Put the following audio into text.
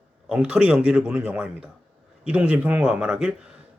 엉터리 연기를 보는 영화입니다. 이동진 평론가가 말하길.